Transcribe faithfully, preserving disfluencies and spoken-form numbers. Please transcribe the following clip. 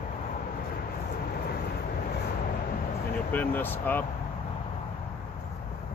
And you'll bend this up.